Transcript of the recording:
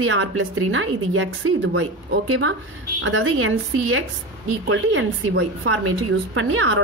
R plus 3னா இது X, இது Y, ஓகேவா? அதாவது nCx equal to nCy format use பண்ணி ஆரோட.